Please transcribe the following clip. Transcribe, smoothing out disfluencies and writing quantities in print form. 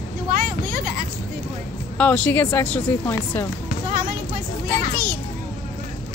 Then why didn't Leah get extra 3 points? Oh, she gets extra 3 points too. So how many points does Leah have? 13.